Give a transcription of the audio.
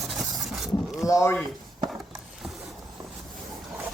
Lori.